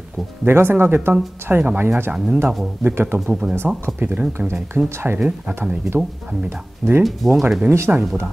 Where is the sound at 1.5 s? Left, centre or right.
Right.